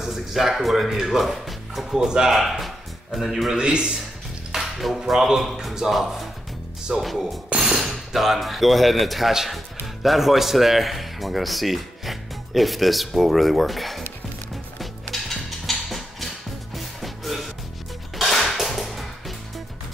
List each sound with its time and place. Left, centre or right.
0.0 s speech: centre
2.0 s speech: centre
2.3 s speech: centre
3.5 s a man's voice: right
4.6 s speech: centre
14.8 s music: centre